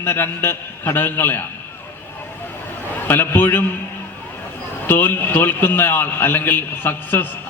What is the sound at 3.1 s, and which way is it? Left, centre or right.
Speech, left.